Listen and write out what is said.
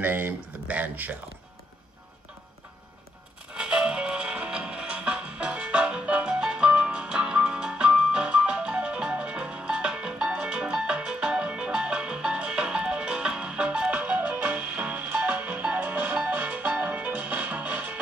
Name the Bandshell.